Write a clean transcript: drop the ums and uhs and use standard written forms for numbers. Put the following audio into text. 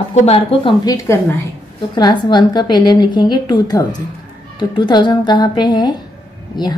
आपको बार को कंप्लीट करना है। तो क्लास 1 का पहले हम लिखेंगे 2000। तो 2000 कहाँ पे है? यहाँ।